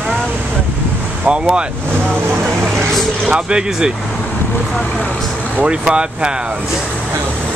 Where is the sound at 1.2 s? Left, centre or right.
Centre.